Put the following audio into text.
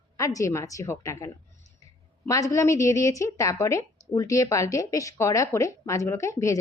আর যে মাছই হোক না কেন। মাছগুলো আমি দিয়ে দিয়েছি, তারপরে উল্টিয়ে পাল্টিয়ে বেশ কড়া করে মাছগুলোকে ভেজে।